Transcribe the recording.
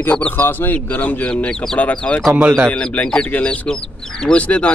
के ऊपर खास ना ये गर्म जो हमने कपड़ा रखा हुआ है, कंबल टाइप, ब्लैंकेट के लिए इसको, वो इसलिए।